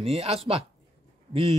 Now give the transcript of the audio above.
Ní asthma bíi.